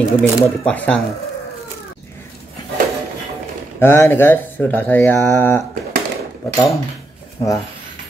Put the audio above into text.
Minggu-minggu mau dipasang. Nah ini guys, sudah saya potong. Wah.